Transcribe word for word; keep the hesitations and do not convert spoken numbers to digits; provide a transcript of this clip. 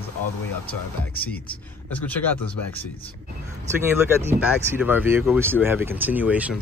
All the way up to our back seats. Let's go check out those back seats. Taking a look at the back seat of our vehicle, we see we have a continuation of